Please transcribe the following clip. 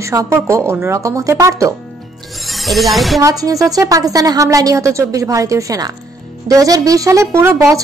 সম্পর্ক অন্যরকম হতে পারত। এদিকে আরেকটি হট নিউজ হচ্ছে, পাকিস্তানের হামলায় নিহত 24 ভারতীয় সেনা। 2020 সালে পুরো বছর।